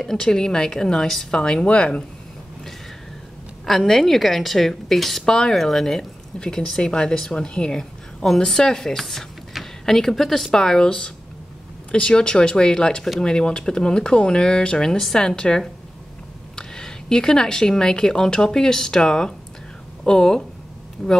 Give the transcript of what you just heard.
Until you make a nice fine worm. And then you're going to be spiraling it, if you can see by this one here, on the surface. And you can put the spirals, it's your choice where you'd like to put them, whether you want to put them on the corners or in the center. You can actually make it on top of your star or roll.